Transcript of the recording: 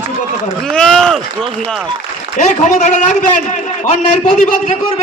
কিছু করতে পারবেন। এই ক্ষমতাটা রাখবেন, অন্যায়ের প্রতিবাদটা করবেন।